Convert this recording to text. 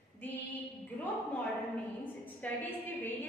The growth model means it studies the various